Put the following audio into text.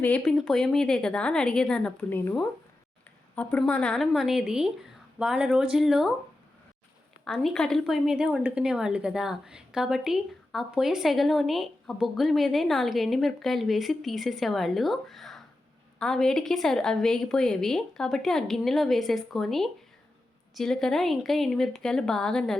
వేపింది పొయ్యి మీదే కదా అని అడిగేదాన్ని అప్పుడు నేను. అప్పుడు మా నాన్నమ్మ అనేది, వాళ్ళ రోజుల్లో అన్నీ కట్టెల పొయ్యి మీదే వండుకునేవాళ్ళు కదా, కాబట్టి ఆ పొయ్యి సెగలోనే ఆ బొగ్గుల మీదే 4 ఎండుమిరపకాయలు వేసి తీసేసేవాళ్ళు. ఆ వేడికి అవి వేగిపోయేవి కాబట్టి ఆ గిన్నెలో వేసేసుకొని జీలకర్ర ఇంకా ఎండుమిరపకాయలు బాగా.